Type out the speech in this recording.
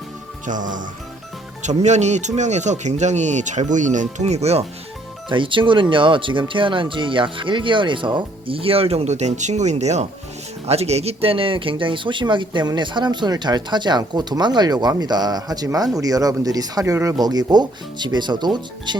자, 전면이 투명해서 굉장히 잘 보이는 통이고요. 자, 이 친구는요, 지금 태어난 지 약 1개월에서 2개월 정도 된 친구인데요. 아직 아기 때는 굉장히 소심하기 때문에 사람 손을 잘 타지 않고 도망가려고 합니다. 하지만 우리 여러분들이 사료를 먹이고 집에서도